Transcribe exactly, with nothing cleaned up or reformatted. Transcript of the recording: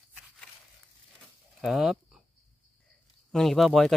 ครับ มื้อนี้บ่าวบอยก็